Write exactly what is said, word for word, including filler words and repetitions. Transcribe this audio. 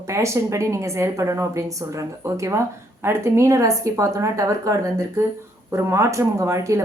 Fashion படி நீங்கள் செயல்படணும் அப்படின்னு சொல்கிறாங்க. ஓகேவா? அடுத்து மீன ராசிக்கு பார்த்தோன்னா டவர் கார்டு வந்திருக்கு. ஒரு மாற்றம் உங்கள் வாழ்க்கையில்.